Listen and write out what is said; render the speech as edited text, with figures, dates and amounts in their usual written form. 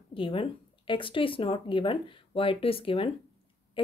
Given, x2 is not given, y2 is given.